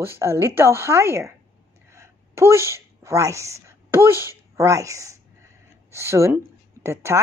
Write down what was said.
A little higher. Push, rise, push, rise. Soon, the